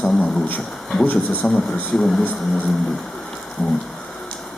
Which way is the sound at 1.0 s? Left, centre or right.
Left.